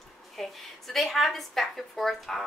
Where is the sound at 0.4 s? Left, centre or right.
Centre.